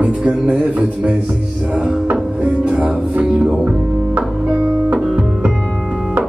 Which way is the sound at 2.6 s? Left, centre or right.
Right.